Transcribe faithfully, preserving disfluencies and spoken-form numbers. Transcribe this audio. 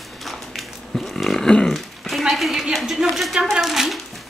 Hey, Mike, yeah, no, just dump it out, honey.